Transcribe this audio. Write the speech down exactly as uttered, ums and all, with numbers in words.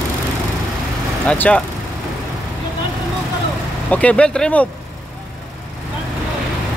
Acha. Okay, belt remove.